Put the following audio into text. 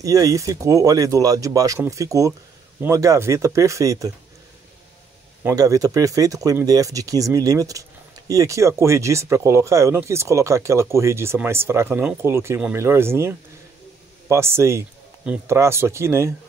E aí ficou, olha aí do lado de baixo como ficou, uma gaveta perfeita. Uma gaveta perfeita com MDF de 15 milímetros. E aqui, ó, a corrediça para colocar. Eu não quis colocar aquela corrediça mais fraca não, coloquei uma melhorzinha. Passei um traço aqui, né?